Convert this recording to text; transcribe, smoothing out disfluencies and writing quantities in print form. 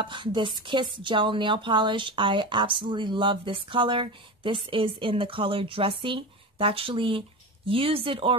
This Kiss Gel Nail Polish, I absolutely love this color. This is in the color Dressy. I actually used it